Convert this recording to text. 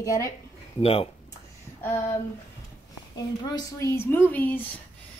Get it? No. In Bruce Lee's movies,